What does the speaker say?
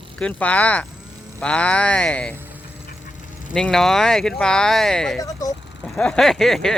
ขึ้นฟ้า ไป นิ่งน้อยขึ้นไป แล้วก็ตก เฮ้ย